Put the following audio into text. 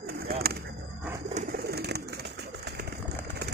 Ya.